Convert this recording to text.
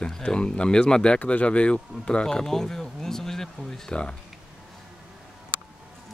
Então, na mesma década já veio para cá. Paulão veio alguns anos depois. Tá.